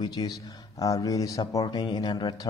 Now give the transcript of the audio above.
Which is really supporting in Android.